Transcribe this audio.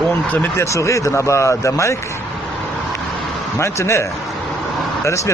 Und mit der zu reden. Aber der Mike meinte, nee, das ist mir